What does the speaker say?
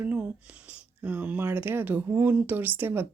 ಮಾಡಿದೆ. ಅದು ಹೂವನ್ನು ತೋರಿಸ್ದೆ ಮತ್ತು.